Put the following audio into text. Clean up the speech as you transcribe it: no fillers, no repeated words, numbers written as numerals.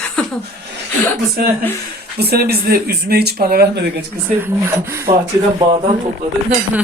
Bu sene biz de üzüme hiç para vermedik açıkçası. Bahçeden, bağdan topladık.